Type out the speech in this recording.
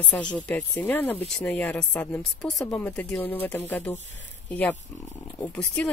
Сажу 5 семян. Обычно я рассадным способом это делаю, но в этом году я упустила.